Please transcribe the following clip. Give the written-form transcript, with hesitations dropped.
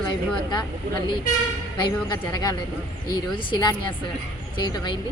వైభవంగా మళ్ళీ వైభవంగా జరగాలని ఈరోజు శిలాన్యాసం చేయటం అయింది.